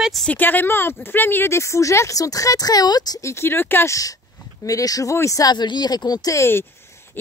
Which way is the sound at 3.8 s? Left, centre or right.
Left.